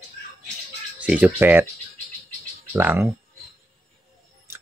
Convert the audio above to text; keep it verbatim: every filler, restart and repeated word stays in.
สี่จุดแปด หลัง